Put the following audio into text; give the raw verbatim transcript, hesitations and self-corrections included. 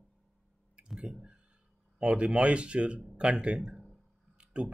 okay, or the moisture content to